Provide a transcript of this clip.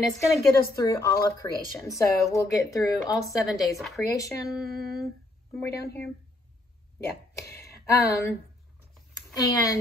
And it's going to get us through all of creation. So we'll get through all 7 days of creation. Are we down here? Yeah. And